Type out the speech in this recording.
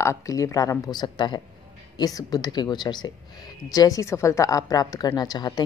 आपके लिए प्रारंभ हो सकता है इस बुध के गोचर से। जैसी सफलता आप प्राप्त करना चाहते